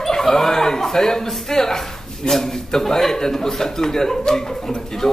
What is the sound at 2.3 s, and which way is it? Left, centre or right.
Speech, centre.